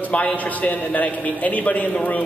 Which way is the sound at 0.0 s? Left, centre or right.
Left.